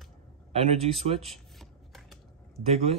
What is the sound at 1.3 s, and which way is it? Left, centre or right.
Rub, centre.